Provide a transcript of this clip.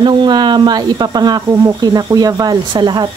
Anong maipapangako mo kina Kuya Val sa lahat?